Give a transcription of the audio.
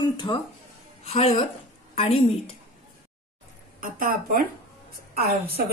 सुंठ, हळद आणि मीठ. आता आपण सगळं.